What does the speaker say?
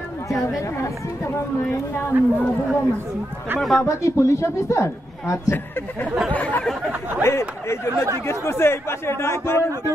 জাভেদ মাসুদ, আমার মায়ের নাম মাহবুবা মাসুদ। তোমার বাবা কি পুলিশ অফিসার? আচ্ছা, এই জন্য জিজ্ঞেস করছে এই পাশে এটা।